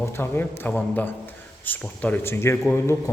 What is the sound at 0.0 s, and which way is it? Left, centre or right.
Speech, left.